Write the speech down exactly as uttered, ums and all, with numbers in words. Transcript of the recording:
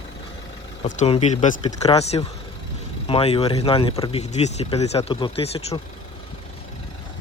Автомобіль без підкрасів, має оригінальний пробіг двісті п'ятдесят одну тисячу.